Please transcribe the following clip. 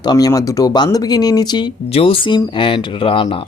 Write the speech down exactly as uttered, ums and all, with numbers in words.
তো আমি আমার দুটো বান্ধবীকে নিয়ে নিচ্ছি, জৌসিম অ্যান্ড রানা।